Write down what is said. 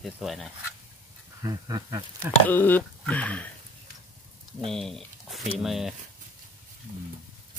สวยๆหน่อย อึ๊บ นี่ฝีมือ